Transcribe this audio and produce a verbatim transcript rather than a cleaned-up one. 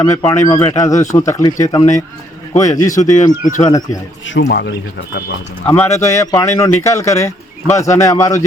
તમે પાણીમાં બેઠા છો, શું તકલીફ છે તમને? કોઈ હજી સુધી એમ પૂછવા નથી આવ્યું. શું માગણી છે સરકાર પાસે તમારી? અમારે તો એ પાણીનો નિકાલ કરે બસ, અને અમારું.